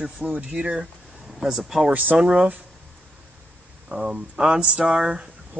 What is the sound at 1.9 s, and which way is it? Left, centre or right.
Speech, right.